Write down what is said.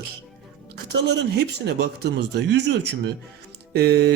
Kıtaların hepsine baktığımızda yüz ölçümü